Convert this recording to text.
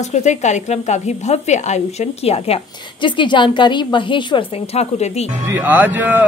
सांस्कृतिक कार्यक्रम का भी भव्य आयोजन किया गया, जिसकी जानकारी महेश्वर सिंह ठाकुर ने दी। जी, आज